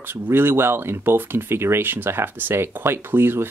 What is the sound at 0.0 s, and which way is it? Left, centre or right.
Speech, right.